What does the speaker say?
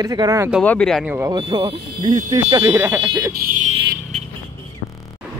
से करो ना, कौवा बिरयानी होगा वो तो 20-30 का दे रहा है।